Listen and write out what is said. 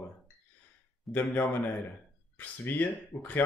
Da melhor maneira. Percebia o que